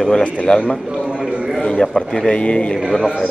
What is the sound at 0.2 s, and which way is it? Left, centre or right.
A man's voice, left.